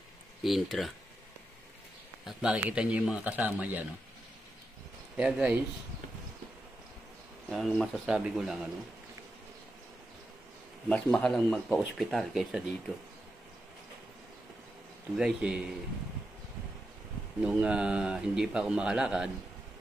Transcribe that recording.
Intra. At makikita niyo yung mga kasama dyan, no? Kaya guys, ang masasabi ko lang, ano, mas mahal ang magpa-ospital kaysa dito. Ito guys, eh, nung hindi pa ako makalakad,